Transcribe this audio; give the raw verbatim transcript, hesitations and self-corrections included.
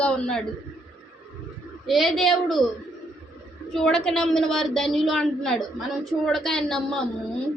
ఉన్నాడు. ఏ దేవుడు? చూడక నమ్మిన వారు ధన్యులు అంటున్నాడు. మనం చూడక ఆయన నమ్మాము.